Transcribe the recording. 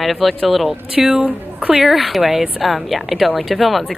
Might have looked a little too clear. Anyways, yeah, I don't like to film on